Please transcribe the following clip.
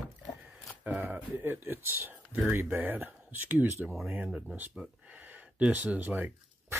It's very bad. Excuse the one-handedness, but this is like